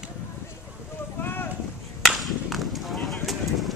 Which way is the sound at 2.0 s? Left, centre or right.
Centre.